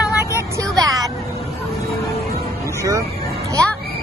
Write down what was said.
Don't like it too bad. You sure? Yep.